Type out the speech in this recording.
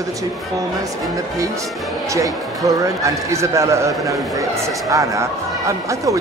The two performers in the piece, Jake Curran and Isabella Urbanowicz as Anna. I thought we